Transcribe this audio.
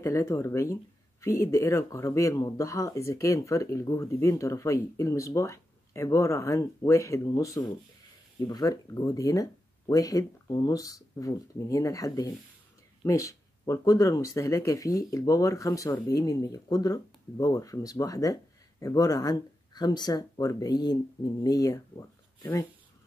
43 في الدائرة الكهربية الموضحة إذا كان فرق الجهد بين طرفي المصباح عبارة عن 1.5 فولت، يبقى فرق الجهد هنا 1.5 فولت من هنا لحد هنا، ماشي. والقدرة المستهلكة في ال power 45 من 100، القدرة ال power في المصباح ده عبارة عن 45 من 100 واط، تمام.